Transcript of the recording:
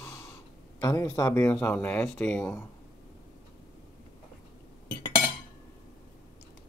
I need to stop being so nasty.